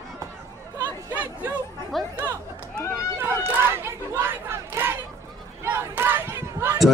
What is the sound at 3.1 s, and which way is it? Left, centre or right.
Crowd, right.